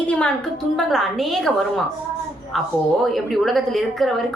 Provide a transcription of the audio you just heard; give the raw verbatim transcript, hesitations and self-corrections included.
நீதிமானுக்கு துன்பங்கள் அநேகம் வருமா. அப்போ எப்படி உலகத்தில் இருக்கிற வரைக்கும்.